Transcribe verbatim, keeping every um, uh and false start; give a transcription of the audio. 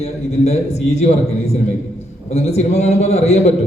ഇതിന്റെ C G വർക്കിന് ഈ സിനിമയ്ക്ക്. അപ്പോൾ നിങ്ങൾ സിനിമ കാണുമ്പോൾ അത് അറിയാൻ പറ്റും.